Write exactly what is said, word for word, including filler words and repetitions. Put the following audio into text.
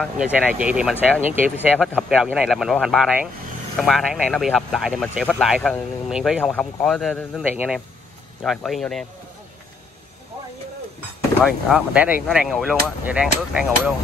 Như xe này chị thì mình sẽ những chị xe phích hụp cái đầu như này là mình bảo hành ba tháng. Trong ba tháng này nó bị hụp lại thì mình sẽ phích lại miễn phí, không không có tính tiền nha anh em. Rồi bỏ yên vô đi em. Rồi đó mình test đi, nó đang nguội luôn á, giờ đang ướt đang nguội luôn.